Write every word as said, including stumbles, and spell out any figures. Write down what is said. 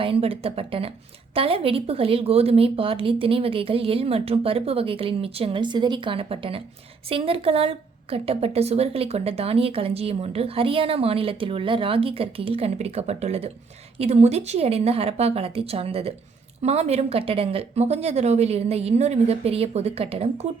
பயன்படுத்தப்பட்டன. தள வெடிப்புகளில் கோதுமை, பார்லி, தினை வகைகள், எள் மற்றும் பருப்பு வகைகளின் மிச்சங்கள் சிதறிக் காணப்பட்டன. செங்கற்களால் கட்டப்பட்ட சுவர்களைக் கொண்ட தானிய களஞ்சியம் ஒன்று ஹரியானா மாநிலத்தில் உள்ள ராகி கர்கியில் கண்டுபிடிக்கப்பட்டுள்ளது. இது முதிர்ச்சியடைந்த ஹரப்பா காலத்தைச் சார்ந்தது. மாபெரும் கட்டடங்கள். மொகஞ்சதாரோவில் இருந்த இன்னொரு மிகப்பெரிய பொதுக் கட்டடம் கூட்டு.